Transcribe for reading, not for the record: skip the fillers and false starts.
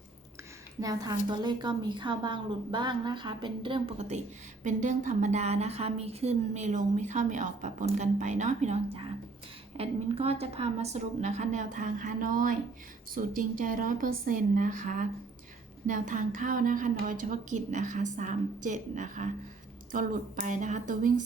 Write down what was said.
แนวทางตัวเลขก็มีเข้าบ้างหลุดบ้างนะคะ เป็นเรื่องปกติ เป็นเรื่องธรรมดานะคะ มีขึ้นมีลงมีเข้ามีออกปะปนกันไปเนาะพี่น้องจ๋า แอดมินก็จะพามาสรุปนะคะ แนวทางฮานอย สูตรจริงใจ100%นะคะ แนวทางเข้านะคะน้อยเฉพาะกิจนะคะ37นะคะ ก็หลุดไปนะคะ ตัววิ่ง